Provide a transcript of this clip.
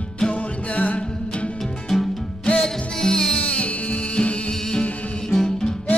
Loaded gun. Let you see.